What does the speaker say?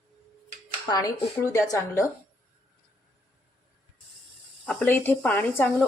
पाणी उकळू द्या चांगलं. आपलं इथे पाणी चांगलं.